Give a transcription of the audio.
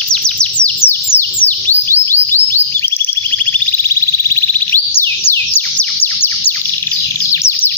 (no speech)